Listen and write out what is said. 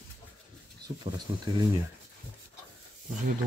Super, ras nutylinię. Žaidu.